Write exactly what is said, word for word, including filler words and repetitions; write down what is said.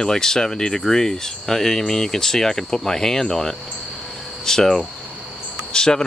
Like seventy degrees. I mean, you can see I can put my hand on it. So, seven.